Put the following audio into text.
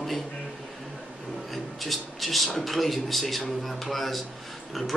And just so pleasing to see some of our players. You know,